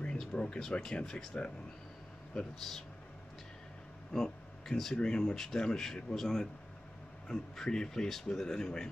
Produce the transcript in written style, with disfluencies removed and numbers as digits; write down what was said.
Screen is broken, so I can't fix that one. But it's, well, considering how much damage it was on it, I'm pretty pleased with it anyway.